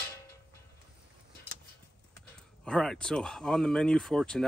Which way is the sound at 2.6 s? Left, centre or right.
Centre.